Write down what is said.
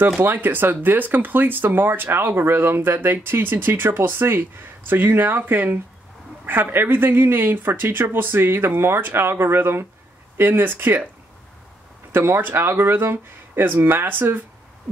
The blanket. So this completes the March algorithm that they teach in TCCC. So you now can have everything you need for TCCC, the March algorithm, in this kit. The March algorithm is massive.